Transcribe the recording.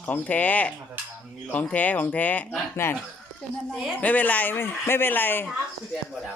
ของแท้ ของแท้ของแท้นั่น ไม่เป็นไรไม่เป็นไร เปลี่ยนบ่ดับ.